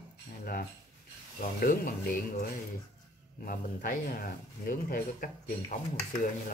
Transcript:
hay là lò nướng bằng điện rồi gì mà mình thấy là nướng theo cái cách truyền thống hồi xưa như là.